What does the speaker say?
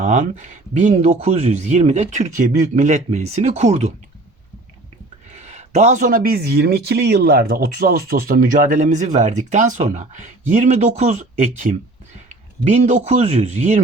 1920'de Türkiye Büyük Millet Meclisi'ni kurdu. Daha sonra biz 22'li yıllarda 30 Ağustos'ta mücadelemizi verdikten sonra 29 Ekim 1920.